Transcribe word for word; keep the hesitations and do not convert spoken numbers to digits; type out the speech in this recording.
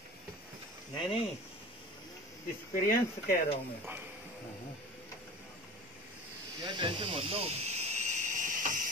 नहीं नहीं, एक्सपीरियंस कह रहा हूँ मैं। यार टेंशन मत लो।